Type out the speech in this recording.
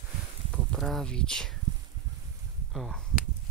Poprawić. O.